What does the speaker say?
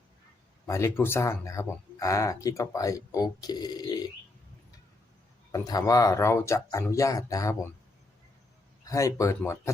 หมายเลขผู้สร้างนะครับผมคลิกเข้าไปโอเค มันถามว่าเราจะอนุญาตนะครับผม ให้เปิดโหมด